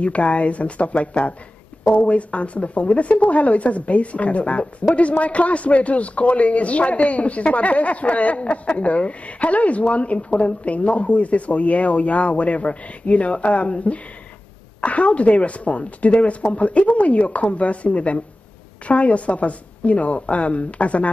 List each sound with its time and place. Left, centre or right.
0.0 s speech: left